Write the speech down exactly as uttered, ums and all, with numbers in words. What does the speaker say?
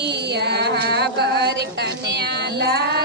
बर कन्या।